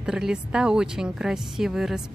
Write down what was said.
Листа очень красивый.